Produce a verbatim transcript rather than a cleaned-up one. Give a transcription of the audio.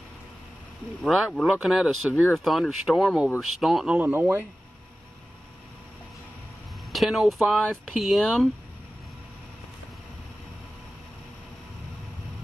Right, we're looking at a severe thunderstorm over Staunton, Illinois. ten oh five P M.